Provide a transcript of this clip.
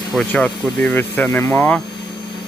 Спочатку дивишся, нема.